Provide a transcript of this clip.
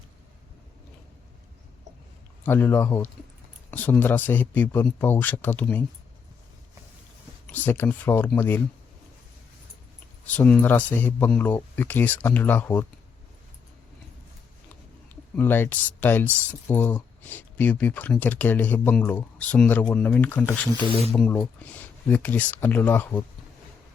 आलेलो आहोत. सुंदर असे हे पण पाहू शकता तुम्ही. सेकंड फ्लोअरमधील सुंदर असे हे बंगलो विक्रीस आणलेलो आहोत. लाईट्स, टाईल्स व POP furniture केलेले हे बंगलो, सुंदर व नवीन कंस्ट्रक्शन केलेले हे बंगलो विक्रीस आणलेलो आहोत.